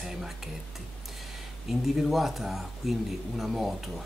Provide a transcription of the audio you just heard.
Marchetti. Individuata quindi una moto.